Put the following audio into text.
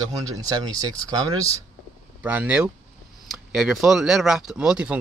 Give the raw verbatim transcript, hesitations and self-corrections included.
one hundred seventy-six kilometers, brand new. You have your full leather wrapped multifunction.